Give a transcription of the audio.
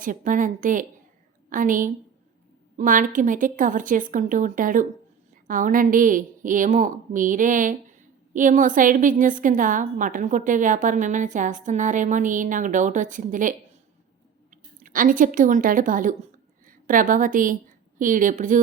చెప్పానంతే అని మాణిక్యం అయితే కవర్ చేసుకుంటూ ఉంటాడు. అవునండి, ఏమో మీరే ఏమో సైడ్ బిజినెస్ కింద మటన్ కొట్టే వ్యాపారం ఏమైనా చేస్తున్నారేమో అని నాకు డౌట్ వచ్చిందిలే అని చెప్తూ ఉంటాడు బాలు. ప్రభావతి ఈడెప్పుడు.